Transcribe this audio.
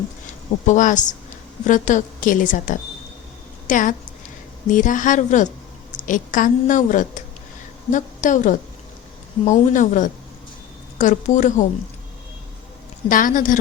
उपवास, व्रत केले जातात. त्यात निराहार व्रत, एकान्न व्रत, नक्तव्रत, मौनव्रत, कर्पूर होम, दानधर्म.